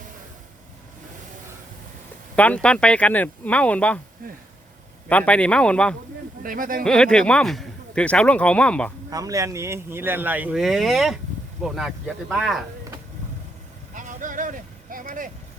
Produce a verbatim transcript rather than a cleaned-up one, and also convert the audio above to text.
ตอนตอนไปกันเนี่ยเมาหนบ่ ตอนไปนี่เมาหนบ่ ได้มาแต่ เออถือกม่อมถือกสาวล่วงเขาม่อมบ่ หำแลนหนีหีแลนไหล เว้ยบอกน่าเกลียดไอ้บ้า เอาเด้อเด้อนี่เอามาเลย